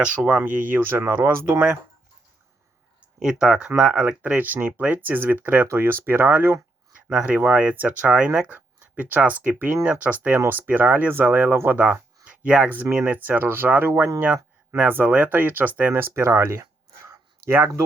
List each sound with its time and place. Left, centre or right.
0.3 s speech: right
3.2 s speech: centre
4.4 s speech: right
5.6 s speech: right
7.1 s speech: centre
11.5 s speech: right
12.2 s a sound: centre
12.6 s speech: right
15.0 s speech: right